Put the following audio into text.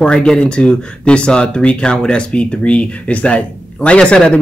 Before I get into this 3 count with SP3, is that, like I said at the